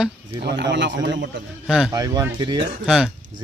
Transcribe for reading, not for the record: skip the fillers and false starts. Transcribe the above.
0177 হ্যাঁ। 5138। হ্যাঁ।